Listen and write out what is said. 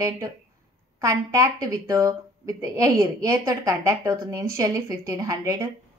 Contact with air, air తోటి contact అవుతుంది. Initially 1500.